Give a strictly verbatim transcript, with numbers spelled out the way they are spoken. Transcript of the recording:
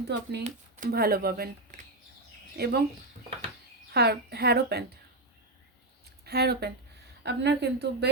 আপনি ভালো পাবেন। এবং হার হ্যারোপ্যান্ট হ্যারোপ্যান্ট আপনার কিন্তু।